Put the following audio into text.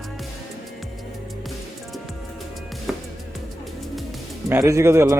ಮ್ಯಾರೇಜಿಗೆ ಅದು ಎಲ್ಲ.